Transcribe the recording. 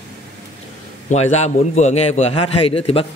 Ngoài ra muốn vừa nghe vừa hát hay nữa thì bác.